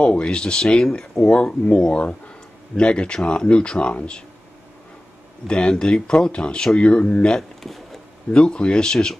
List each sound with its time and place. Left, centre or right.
0.0 s speech: centre
5.5 s speech: centre
7.3 s a sound: centre
8.3 s speech: centre